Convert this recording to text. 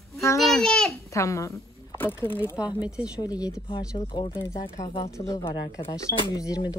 Ha, tamam. Bakın Vip Ahmet'in şöyle 7 parçalık organizer kahvaltılığı var arkadaşlar. 129.